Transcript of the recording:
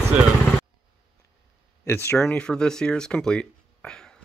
Soon. Its journey for this year is complete.